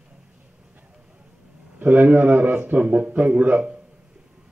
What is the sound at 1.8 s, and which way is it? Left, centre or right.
A man's voice, right.